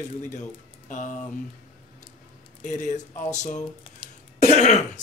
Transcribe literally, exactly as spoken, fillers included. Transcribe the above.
Is really dope. Um, it is also.